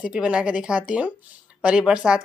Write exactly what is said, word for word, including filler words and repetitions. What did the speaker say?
Recipe बना के दिखाती हूँ। और ये बरसात।